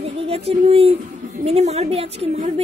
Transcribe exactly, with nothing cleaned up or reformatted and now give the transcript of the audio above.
রেগে গেছে নই, মেনে মারবে আজকে, মারবে।